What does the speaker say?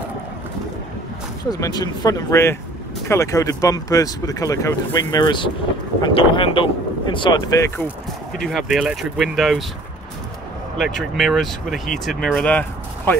So as I mentioned, front and rear colour-coded bumpers with the colour-coded wing mirrors and door handle. Inside the vehicle, you do have the electric windows, electric mirrors with a heated mirror there, height